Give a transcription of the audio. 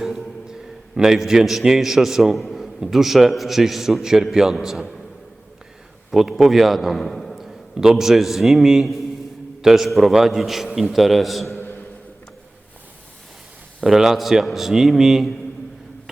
Najwdzięczniejsze są dusze w czyśćcu cierpiące. Podpowiadam, dobrze jest z nimi też prowadzić interesy. Relacja z nimi.